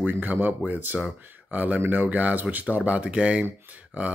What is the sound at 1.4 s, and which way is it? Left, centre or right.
Speech, right.